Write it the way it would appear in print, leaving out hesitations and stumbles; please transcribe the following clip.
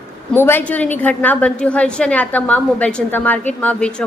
Mobile ચોરીની ઘટના બનતી હોય છે અને આ તમામ મોબાઈલ જનતા માર્કેટમાં વેચવામાં.